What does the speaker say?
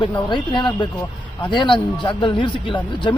ನಾವು ರೈತರು ಏನಾಗಬೇಕು? ಅದೇ ನನ್ನ ಜಾಗದಲ್ಲಿ ನೀರು ಸಿಕ್ಕಿಲ್ಲ ಅಂದರೆ ಜಮೀನು.